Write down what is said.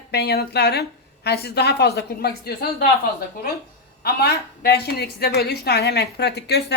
Ben yanıtlarım. Hani siz daha fazla kurmak istiyorsanız daha fazla kurun. Ama ben şimdilik size böyle 3 tane hemen pratik gösterdim.